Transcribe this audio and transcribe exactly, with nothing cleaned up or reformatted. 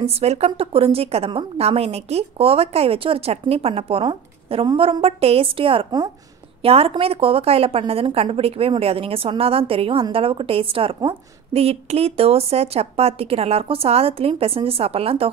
Friends, welcome to Kurinji Kadambam. நாம் இன்றைக்கி கோவக்காய் வச்சு ஒரு சட்னி பண்ண போகிறோம். ரொம்ப ரொம்ப டேஸ்டியாக இருக்கும். யாருக்குமே இது கோவக்காயில் பண்ணதுன்னு கண்டுபிடிக்கவே முடியாது. நீங்கள் சொன்னால் தான் தெரியும், அந்தளவுக்கு டேஸ்ட்டாக இருக்கும். இது இட்லி, தோசை, சப்பாத்திக்கு நல்லாயிருக்கும். சாதத்துலேயும் பிசைஞ்சு சாப்பிட்லாம்.